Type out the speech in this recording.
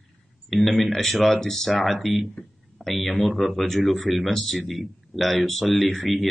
إن من أشراط الساعة أن يمر الرجل في المسجد لا يصلي فيه.